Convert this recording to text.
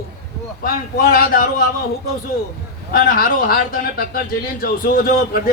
પણ કોણ આ દારૂ આવે હું કહું છું. અને હારો હાર તને ટક્કર ઝીલીને જઉં છું જો.